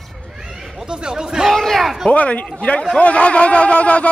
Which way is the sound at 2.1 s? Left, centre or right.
Left.